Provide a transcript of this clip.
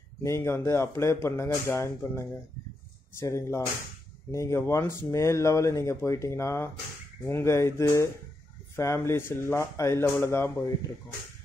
நீங்கள் வந்து அப்ளை பண்ணுங்கள், ஜாயின் பண்ணுங்கள், சரிங்களா? நீங்கள் ஒன்ஸ் மேல் லெவலில் நீங்கள் போயிட்டீங்கன்னா உங்கள் இது ஃபேமிலிஸ் எல்லாம் ஹை லெவலில் தான் போயிட்டுருக்கும்.